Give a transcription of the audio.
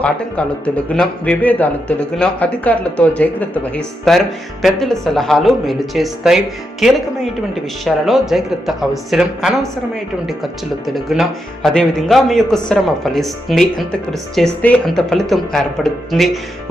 ఆటంకాలు తొలగున, విభేదాలు తొలగున, అధికారులతో జాగ్రత్త వహిస్తారు. పెద్దల సలహాలు మేలు చేస్తాయి. కీలకమైనటువంటి విషయాలలో జాగ్రత్త అవసరం. అనవసరమైనటువంటి ఖర్చులు తొలగున. అదేవిధంగా మీ యొక్క శ్రమ ఫలిస్తుంది. ఎంత కృషి చేస్తే అంత ఫలితం ఏర్పడుతుంది.